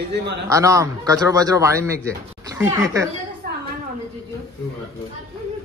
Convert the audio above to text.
આનો આમ કચરો બચરો પાણી મેકજે. સામાન.